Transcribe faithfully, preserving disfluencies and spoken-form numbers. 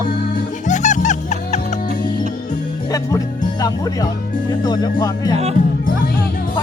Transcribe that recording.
เฮ็ดผู้ดำผู้เดียวเฮ็ดตัวเจ้าของก็ยัง